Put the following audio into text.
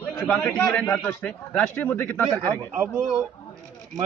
Shubhankar TV9 Bharatvarsh से राष्ट्रीय मुद्दे कितना असर करेंगे? अब वो।